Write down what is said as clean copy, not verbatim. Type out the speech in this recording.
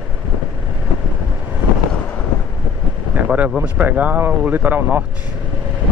E agora vamos pegar o litoral norte.